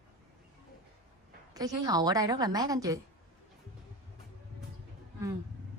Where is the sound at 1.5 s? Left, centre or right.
Centre.